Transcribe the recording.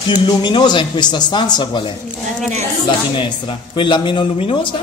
Più luminosa in questa stanza qual è? La finestra. La finestra. Quella meno luminosa?